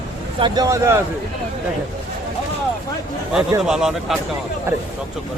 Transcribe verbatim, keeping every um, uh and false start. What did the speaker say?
চারটা মাছ আছে দেখেন। মাছ ভালো, অনেক টাটকা মাছ। আরে। চকচক করে।